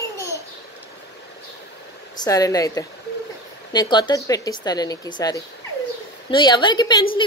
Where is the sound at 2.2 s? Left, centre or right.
Centre.